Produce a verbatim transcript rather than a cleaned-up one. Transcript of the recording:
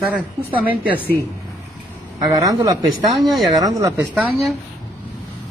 Justamente así, agarrando la pestaña y agarrando la pestaña.